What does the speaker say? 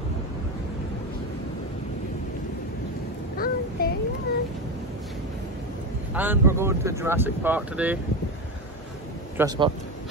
Oh, there you are. And we're going to Jurassic Park today. Jurassic Park.